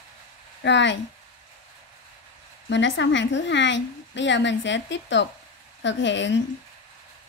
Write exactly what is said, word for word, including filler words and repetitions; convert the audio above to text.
Rồi, mình đã xong hàng thứ hai. Bây giờ mình sẽ tiếp tục thực hiện.